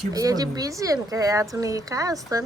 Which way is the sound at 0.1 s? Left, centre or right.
Centre.